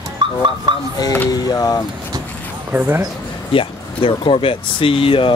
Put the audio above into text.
Are from a Corvette? Yeah, they're a Corvette C.